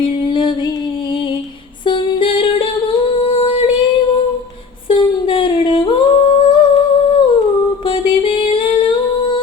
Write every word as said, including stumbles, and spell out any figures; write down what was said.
పిల్లవే సుందరుడవో నీవు సుందరుడవో పదివేలలో.